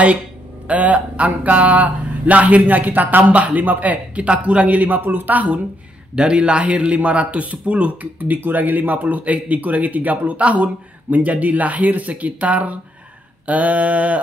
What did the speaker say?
Baik, angka lahirnya kita tambah kita kurangi 50 tahun, dari lahir 510 dikurangi 30 tahun menjadi lahir sekitar.